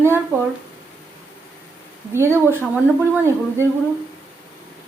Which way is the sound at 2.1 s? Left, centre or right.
Centre.